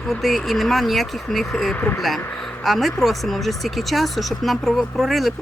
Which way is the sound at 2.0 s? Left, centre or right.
Centre.